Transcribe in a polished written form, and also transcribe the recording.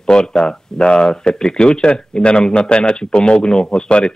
Sporta da se priključe i da nam na taj način pomognu ostvariti.